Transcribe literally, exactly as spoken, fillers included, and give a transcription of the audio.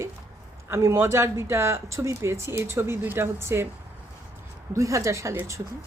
আমি মজার দুইটা ছবি পেয়েছি। এই ছবি দুইটা হচ্ছে দুই হাজার সালের ছবি।